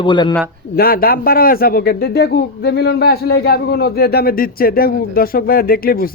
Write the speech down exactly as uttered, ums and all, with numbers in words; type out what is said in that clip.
বলেন না। না, দাম বাড়া হয়েছে কে দেখুক যে মিলন ভাই আসলে এই গাভিগুলো যে দামে দিচ্ছে, দেখুক দর্শক ভাই, দেখলে বুঝতে।